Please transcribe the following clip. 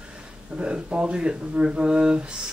A bit of body at the reverse.